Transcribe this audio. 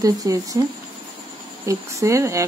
চেয়েছে এক্স এর।